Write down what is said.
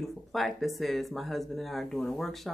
Beautiful plaque that says my husband and I are doing a workshop.